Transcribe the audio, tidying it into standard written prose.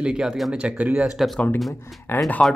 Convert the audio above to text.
लेके आती है, हमने चेक कर लिया स्टेप्स काउंटिंग में। And heart.